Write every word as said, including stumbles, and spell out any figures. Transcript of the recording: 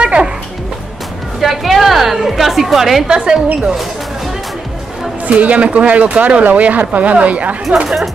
Ya quedan casi cuarenta segundos. Si ella me escoge algo caro, la voy a dejar pagando ella.